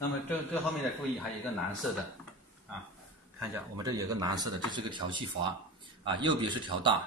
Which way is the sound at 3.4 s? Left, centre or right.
Centre.